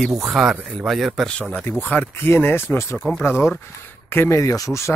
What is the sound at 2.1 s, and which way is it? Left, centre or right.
Speech, left.